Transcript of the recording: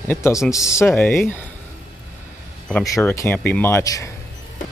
It doesn't say, but I'm sure it can't be much.